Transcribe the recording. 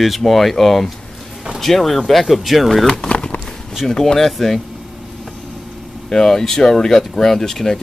Is my generator, backup generator. It's going to go on that thing. You see I already got the ground disconnected.